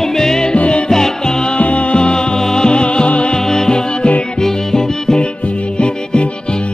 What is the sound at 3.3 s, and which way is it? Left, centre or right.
Music, centre.